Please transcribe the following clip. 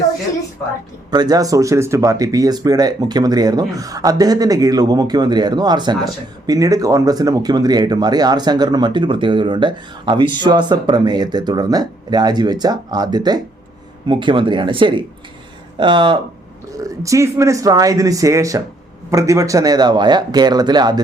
Socialist Party. Praja Socialist Party PSPയുടെ മുഖ്യമന്ത്രിയായിരുന്നു. അദ്ദേഹത്തിന്റെ കീഴിൽ ഉപമുഖ്യമന്ത്രിയായിരുന്നു R Shankar. പിന്നീട് കോൺഗ്രസിന്റെ മുഖ്യമന്ത്രിയായിട്ട് മാറി. ആർ ശങ്കറിന് മറ്റൊരു പ്രത്യേകതയുണ്ട്, അവിശ്വാസ പ്രമേയത്തെ തുടർന്ന് രാജിവെച്ച ആദ്യത്തെ മുഖ്യമന്ത്രിയാണ്. ശരി, ചീഫ് മിനിസ്റ്റർ ആയതിനു ശേഷം പ്രതിപക്ഷ നേതാവായ കേരളത്തിലെ ആദ്യത്തെ